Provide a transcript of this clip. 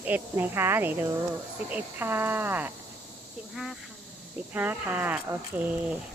11ไหนคะไหนดู11ค่ะ 15ค่ะ 15ค่ะ โอเค